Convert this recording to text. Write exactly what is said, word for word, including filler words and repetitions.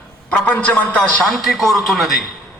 ప్రపంచమంతా శాంతి కోరుతున్నది.